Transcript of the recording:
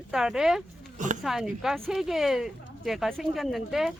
달에 검사하니까 3개째가 생겼는데.